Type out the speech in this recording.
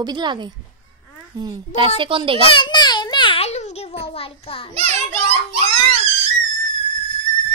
वो भी दिला दें। पैसे कौन देगा? नहीं, मैं लूंगी वो वाली कार।